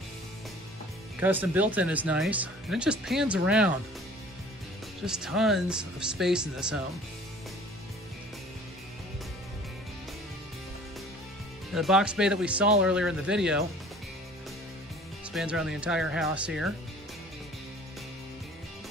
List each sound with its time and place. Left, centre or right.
1.2 s speech: centre
5.0 s speech: centre
11.7 s speech: centre
15.3 s speech: centre